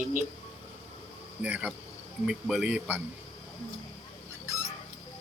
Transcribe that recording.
เนี่ยครับ mix berry ปั่น